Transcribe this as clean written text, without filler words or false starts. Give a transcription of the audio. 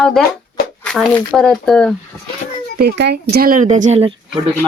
द्या आणि परत ते काय झालर द्या, झालर.